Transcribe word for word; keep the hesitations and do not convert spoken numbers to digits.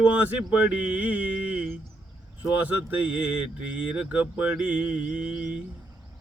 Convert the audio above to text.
வாசிப்படி, சுவாசத்தை ஏற்றி இறக்கப்படி.